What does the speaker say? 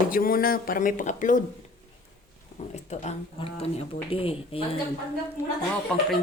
Video muna para may pang-upload. Oh, ito ang kwarto ni Abode. Ayan. Wow, pang.